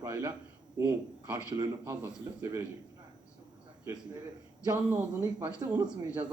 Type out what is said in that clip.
Toprağıyla o karşılığını fazlasıyla size verecektir. Kesinlikle. Canlı olduğunu ilk başta unutmayacağız.